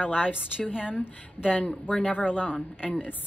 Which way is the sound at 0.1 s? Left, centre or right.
Right.